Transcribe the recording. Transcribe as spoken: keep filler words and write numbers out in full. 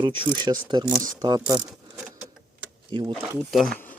Кручу сейчас термостата. І от тут.